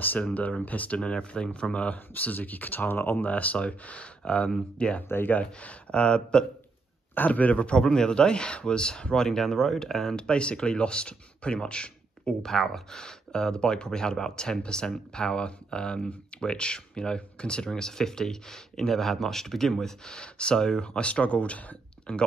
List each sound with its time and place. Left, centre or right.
0.3 s speech: left
1.9 s speech: left
3.3 s speech: left
5.0 s speech: left
5.3 s speech: left
7.2 s speech: left
7.5 s speech: left
7.8 s speech: centre
10.1 s speech: left
12.4 s speech: centre; by 21.7 s left
22.1 s speech: left